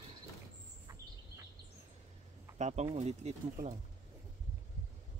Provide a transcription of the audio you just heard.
Tapang mo, lit-lit mo pa lang.